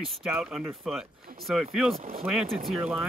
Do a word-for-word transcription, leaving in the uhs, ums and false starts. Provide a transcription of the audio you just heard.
Stout underfoot. So it feels planted to your line.